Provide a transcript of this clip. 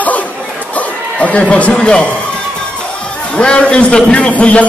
Okay, folks, here we go. Where is the beautiful young